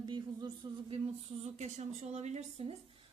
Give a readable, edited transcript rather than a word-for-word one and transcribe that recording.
Bir huzursuzluk, bir mutsuzluk yaşamış olabilirsiniz.